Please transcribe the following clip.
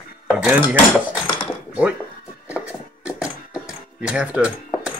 Again, you have to